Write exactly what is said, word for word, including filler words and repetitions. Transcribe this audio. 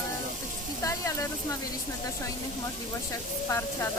tych szpitali, ale rozmawialiśmy też o innych możliwościach wsparcia.